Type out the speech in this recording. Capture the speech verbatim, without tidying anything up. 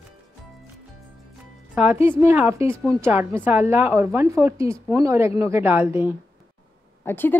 साथ ही इसमें half tea spoon chaat masala और one fourth teaspoon oregano के डाल दें। अच्छी तरह।